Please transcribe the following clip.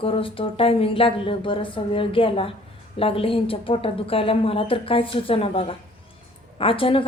करोस तो टायमिंग लागलं, बराचसा वेळ गेला, लागलं ह्यांच्या पोटात दुखायला. मला तर काय सुचना बघा अचानक.